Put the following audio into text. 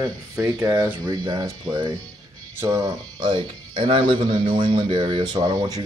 Fake ass, rigged ass play. So, like, and I live in the New England area, so I don't want you